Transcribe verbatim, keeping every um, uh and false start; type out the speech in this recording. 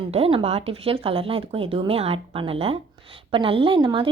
நம்ம ஆர்டிஃபிஷியல் கலர்லாம் எதுக்கும் எதுவுமே ஆட் பண்ணலை. இப்போ நல்லா இந்த மாதிரி.